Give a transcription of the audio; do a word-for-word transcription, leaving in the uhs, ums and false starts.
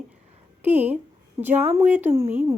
की ज्यामुळे तुम्ही.